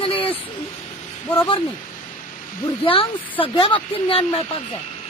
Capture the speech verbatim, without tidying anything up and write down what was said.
बरोबर न्ही. भुरग्यांक सगळ्या बाबतीन ज्ञान मेळपाक जाय.